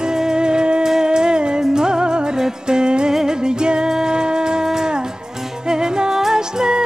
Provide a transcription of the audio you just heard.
Μωρέ παιδιά, ένας.